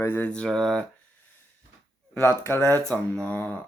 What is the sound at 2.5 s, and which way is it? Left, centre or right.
Speech, left.